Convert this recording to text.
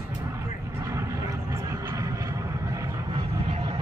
Great. That out.